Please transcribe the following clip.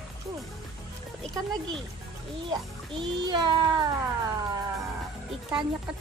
Tuh, dapat ikan lagi. Iya, iya. Ikannya kecil.